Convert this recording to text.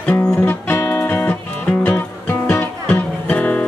(no speech)